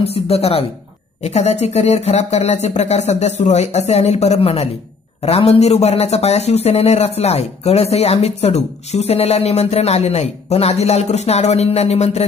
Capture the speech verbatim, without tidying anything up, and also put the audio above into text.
सिद्ध करावे. एखाद्याचे करिअर खराब करण्याचे प्रकार सध्या सुरू आहे, असे अनिल परब म्हणाले. राम मंदिर उभारण्याचा पाया शिवसेनेने रचला आहे, कळसही आम्हीच चढवू. शिवसेनेला निमंत्रण आले नाही, पण आधी लालकृष्ण अडवाणींना निमंत्रण.